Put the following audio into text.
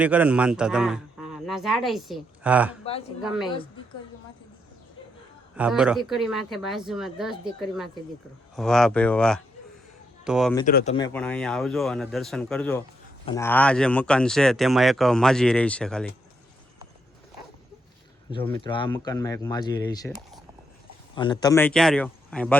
કરે ને માનતા તમે? હા, ના ઝાડે છે. ગમે ઈ. હા, બરોબર. દીકરી માથે બાજુમાં 10 દીકરી માથે દીકરો. વાહ ભાઈ વાહ. તો મિત્રો, તમે પણ અહીંયા આવજો અને દર્શન કરજો. અને આ જે મકાન છે તેમાં એક માજી રહી છે ખાલી. જો મિત્રો, આ મકાનમાં એક માજી રહી છે. અને તમે ક્યાં રહ્યો? અહીં.